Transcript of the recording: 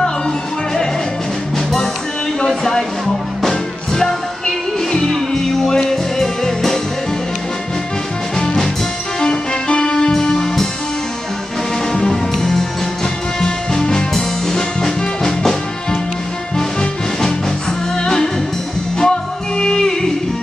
无悔，我只有在梦里相依偎。时光一。